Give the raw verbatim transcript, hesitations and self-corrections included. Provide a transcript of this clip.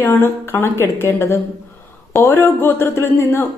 ആണ് കണക്കെടുക്കേണ്ടത്. ഓരോ ഗോത്രത്തിലും നിന്ന്.